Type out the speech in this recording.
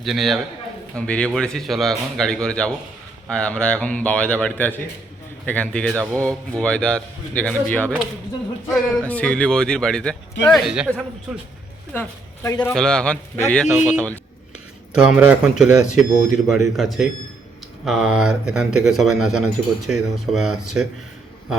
জেনে যাবে। বেরিয়ে পড়েছি, চলো এখন গাড়ি করে যাব। আর আমরা এখন বাবাইদা বাড়িতে আছি, এখান থেকে যাব বুবাইদার যেখানে বিয়ে হবে, শিউলি বৌদির বাড়িতে। এই যে চলো এখন বেরিয়ে তারপর কথা বলছি। তো আমরা এখন চলে আসছি বৌদির বাড়ির কাছেই, আর এখান থেকে সবাই নাচানাচি করছে, এই দেখো সবাই আসছে।